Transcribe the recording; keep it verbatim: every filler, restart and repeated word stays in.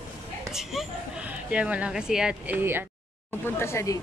Yan mo lang kasi at eh, ano, pupunta siya dito.